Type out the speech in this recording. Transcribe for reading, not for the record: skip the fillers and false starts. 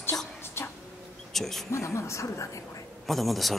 ちっちゃ。ちっちゃいですね。まだまだ猿だね、これ。まだまだ猿。